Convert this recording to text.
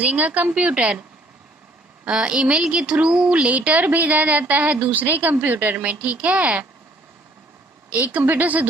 A computer. Email के through letter भेजा जाता है दूसरे कंप्यूटर में, ठीक है, एक कंप्यूटर से।